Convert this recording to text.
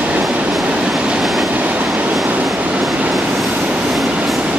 (no speech)